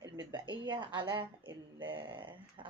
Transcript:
المتبقية على.